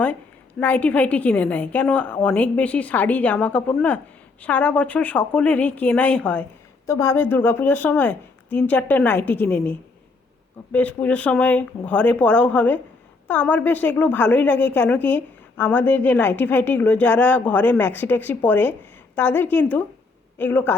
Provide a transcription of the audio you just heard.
Nightie ফাইটি কিনে নেয়। কেন অনেক বেশি শাড়ি জামা কাপড় না সারা বছর সকলেরই কেনাই হয়, তো ভাবে দুর্গাপূজার সময় 3-4টে নাইটি কিনে নিই, বেশ পুজোর সময় ঘরে পরাও হবে। তো আমার বেশ এগুলো ভালোই লাগে, কেন কি আমাদের যে নাইটি ফাইটিগুলো যারা ঘরে ম্যাক্সি ট্যাক্সি পরে তাদের কিন্তু এগুলো।